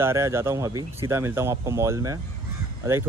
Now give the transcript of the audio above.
जा रहा है, जाता हूँ अभी, सीधा मिलता हूँ आपको मॉल में। लाइक।